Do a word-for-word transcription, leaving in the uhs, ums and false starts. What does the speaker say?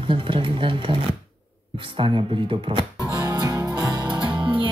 Prezydentem. Powstania byli doprowadzeni.